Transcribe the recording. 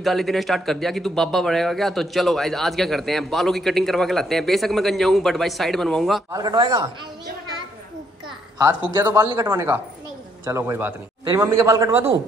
गाली देना स्टार्ट कर दिया कि तू बाबा बनेगा क्या। तो चलो गाइस आज क्या करते हैं, बालों की कटिंग करवा के लाते हैं। बेशक मैं गंजा हूँ बट भाई साइड बनवाऊंगा। बाल कटवाएगा? हाथ फूक गया तो बाल नहीं कटवाने का? नहीं। चलो कोई बात नहीं। तेरी मम्मी के बाल कटवा दूं?